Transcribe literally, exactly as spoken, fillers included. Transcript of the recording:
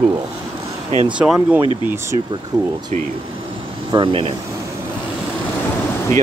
Cool. And so I'm going to be super cool to you for a minute.